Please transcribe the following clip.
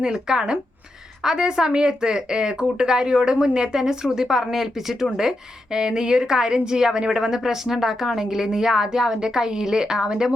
നിൽക്കാണ്. അതേ സമയത്ത് കൂട്ടുകാരിയോട് മുന്നേ തന്നെ ശ്രുതി പറഞ്ഞേൽപ്പിച്ചിട്ടുണ്ട്, നീ ഒരു കാര്യം ചെയ്യുക, അവനിവിടെ വന്ന് പ്രശ്നം ഉണ്ടാക്കുകയാണെങ്കിൽ നീ ആദ്യം അവന്റെ കയ്യിൽ അവന്റെ